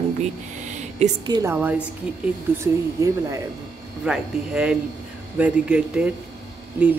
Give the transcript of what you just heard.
भी। इसके अलावा इसकी एक दूसरी ये वैरायटी है वेरीगेटेड।